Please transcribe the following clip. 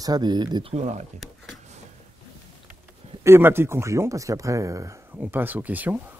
Ça des trous dans la raquette. Et ma petite conclusion, parce qu'après on passe aux questions.